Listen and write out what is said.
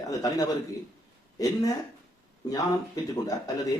அந்த தனிநபருக்கு என்ன ஞானம் பெற்றுக்கொண்டார் அல்லது